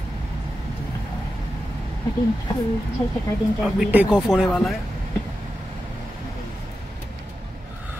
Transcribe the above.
अभी take off होने वाला है।